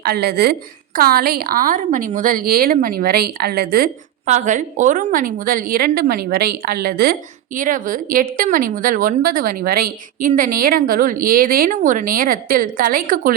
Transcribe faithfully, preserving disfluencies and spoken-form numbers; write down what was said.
அல்லது காலை ஆறு மணி முதல் ஏழு மணி வரை அல்லது பகல் ஒரு மணி முதல் இரண்டு மணி வரை அல்லது இரவு எட்டு மணி முதல் ஒன்பது மணி வரை இந்த நேரங்களுள் ஏதேனும் ஒரு நேரத்தில் தலைக்கு குளி.